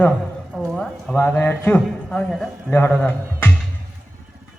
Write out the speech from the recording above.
ઓવે. હવે આગળ હેડશું. હવે હેડો. લે હડો તાર.